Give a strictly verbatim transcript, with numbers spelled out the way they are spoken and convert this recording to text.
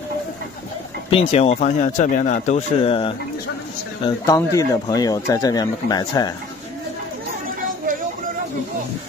并且我发现这边呢都是，呃，当地的朋友在这边买菜。